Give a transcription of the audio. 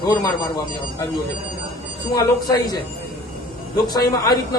ઢોરમાર મારવામાં આવ્યો છે. શું આ લોકશાહી છે? લોકશાહીમાં આ રીતના?